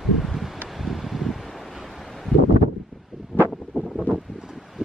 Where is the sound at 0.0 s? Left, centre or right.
Centre.